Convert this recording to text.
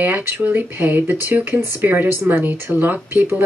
Actually paid the two conspirators money to lock people.